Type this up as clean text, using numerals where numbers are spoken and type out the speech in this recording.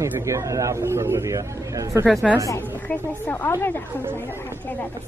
Need to get an outfit for Olivia. For Christmas? For Christmas, so Oliver's at home, so I don't have to worry about this.